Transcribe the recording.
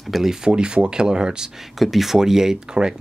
I believe 44 kilohertz, could be 48, correct